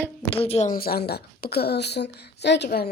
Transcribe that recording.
Bu videomuzdan da bu kadar olsun. Sonraki bölümde.